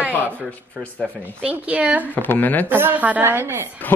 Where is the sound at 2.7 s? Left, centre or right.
Right.